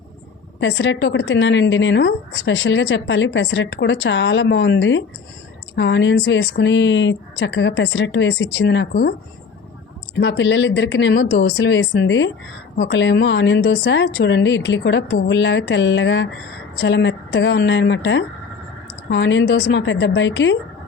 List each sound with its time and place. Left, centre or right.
0.6 s a woman's voice: left
10.2 s a woman's voice: left